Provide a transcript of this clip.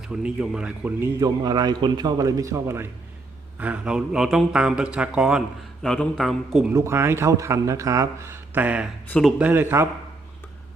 ชนนิยมอะไร คนนิยมอะไร คนชอบอะไรไม่ชอบอะไร เราต้องตามประชากร เราต้องตามกลุ่มลูกค้าให้เท่าทันนะครับ แต่สรุปได้เลยครับ